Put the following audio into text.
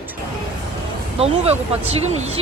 너무 배고파. 지금 이